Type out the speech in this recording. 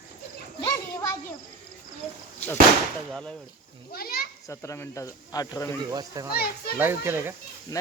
17 मिनिटाचा झाला वेळ, 17 मिनिटाचा, 18 मिनिट. लाईव्ह केलंय का? नाही.